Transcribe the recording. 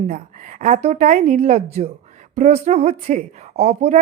না, এতটাই নির্লজ্জ। প্রশ্ন হচ্ছে, অপরাধ।